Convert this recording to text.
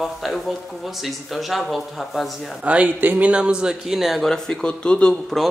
Cortar, eu volto com vocês. Então já volto, rapaziada. Aí, terminamos aqui, né? Agora ficou tudo pronto.